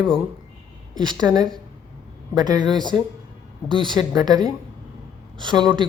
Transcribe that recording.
এবং ইস্টার্নের ব্যাটারি রয়েছে 2 set battery, 16টি।